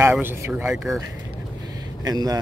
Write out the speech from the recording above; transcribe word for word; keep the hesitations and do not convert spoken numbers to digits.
I was a through hiker in the